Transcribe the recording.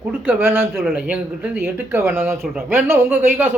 கொடுக்க வேணாம்னு சொல்லலை, எங்ககிட்ட இருந்து எடுக்க வேணாம் தான் சொல்கிறோம். வேணா உங்கள் கை காசை.